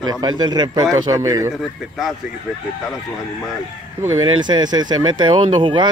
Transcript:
Le falta el respeto a su amigo. Tiene que respetarse y respetar a sus animales. Sí, porque viene él, se mete hondo jugando.